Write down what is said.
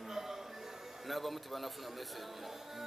N'abamu tebanafuna message.